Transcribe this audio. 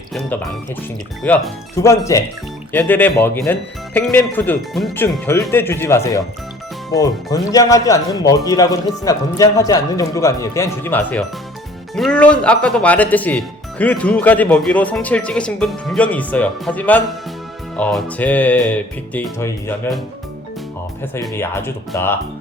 좀 더 많게 해주시는 게 좋고요. 두 번째, 얘들의 먹이는 팩맨푸드, 곤충 절대 주지 마세요. 뭐 권장하지 않는 먹이라고는 했으나 권장하지 않는 정도가 아니에요. 그냥 주지 마세요. 물론 아까도 말했듯이 그 두 가지 먹이로 성체를 찍으신 분 분명히 있어요. 하지만 제 빅데이터에 의하면 폐사율이 아주 높다.